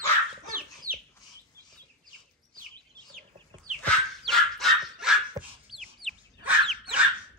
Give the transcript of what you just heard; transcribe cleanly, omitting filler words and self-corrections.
(no speech)